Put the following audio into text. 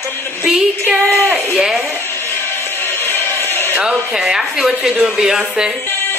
Beacon, yeah. Okay, I see what you're doing, Beyonce.